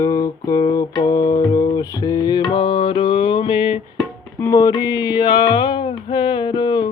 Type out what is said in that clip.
পরশে মরমে মরিয়া হের।